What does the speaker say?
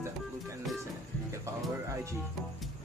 Look and listen. You can follow her IG.